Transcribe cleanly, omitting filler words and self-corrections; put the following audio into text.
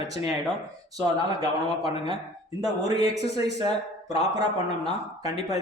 பிரச்சனையாயிடும். So அதனால் கவனமாக பண்ணுங்கள். இந்த ஒரு எக்ஸசைஸை ப்ராப்பராக பண்ணோம்னா கண்டிப்பாக.